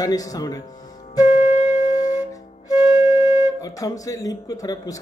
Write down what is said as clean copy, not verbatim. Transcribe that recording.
से साउंड है। और थंब से लिप को थोड़ा पुश।